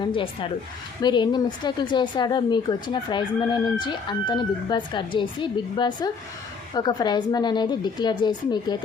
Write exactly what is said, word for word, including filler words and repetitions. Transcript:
చేస్తాడు. మీరు ఎన్ని మిస్టేక్లు చేశాడో మీకు వచ్చిన ప్రైజ్ మనీ నుంచి అంతని big boss cut చేసి, బిగ్ బాస్ ఒక ప్రైజ్ మనీ అనేది డిక్లేర్ చేసి మీకైతే.